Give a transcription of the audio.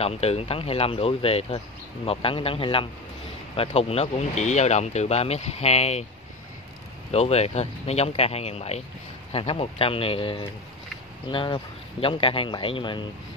Động từ tấn 25 đổ về thôi, 1 tấn đến tấn 25. Và thùng nó cũng chỉ dao động từ 3,2 m đổ về thôi, nó giống K2007. Thằng H100 này nó giống K27 nhưng mà.